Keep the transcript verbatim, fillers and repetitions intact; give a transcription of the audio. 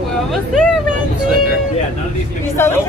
We're almost there, Ramsey. Yeah, none of these You saw the